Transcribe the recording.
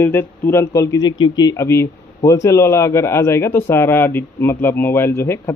मिलते तुरंत कॉल कीजिए, क्योंकि अभी होलसेल वाला अगर आ जाएगा तो सारा मतलब मोबाइल जो है।